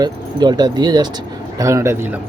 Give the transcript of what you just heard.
জলটা দিয়ে জাস্ট ঢাকনাটা দিলাম।